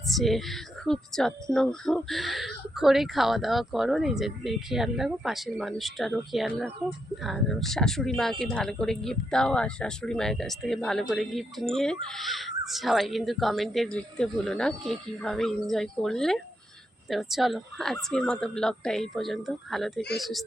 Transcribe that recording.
যে খুব যত্ন করে খাওয়া দাওয়া করো, নিজেদের খেয়াল রাখো, পাশের মানুষটারও খেয়াল রাখো। আর শাশুড়ি মাকে ভালো করে গিফট দাও, আর শাশুড়ি মায়ের কাছ থেকে ভালো করে গিফট নিয়ে সবাই কিন্তু কমেন্টে লিখতে ভুলো না কে কীভাবে এনজয় করলে। তো চলো আজকের মতো ব্লগটা এই পর্যন্ত। ভালো থেকো, সুস্থ।